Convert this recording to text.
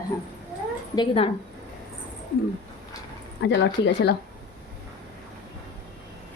হ্যাঁ, দেখি, দাঁড়া। হুম, আচ্ছা লাও, ঠিক আছে, লাও।